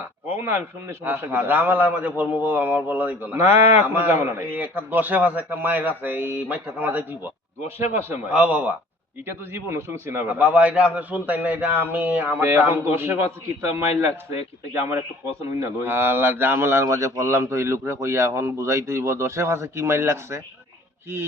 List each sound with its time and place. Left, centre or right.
0.0 s a man's voice: right
3.3 s a man's voice: right
4.5 s a man's voice: right
8.3 s speech: centre
9.2 s a man's voice: right
10.2 s a man's voice: centre
15.4 s a man's voice: right